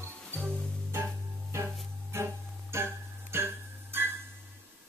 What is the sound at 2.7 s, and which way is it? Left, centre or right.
Music, right.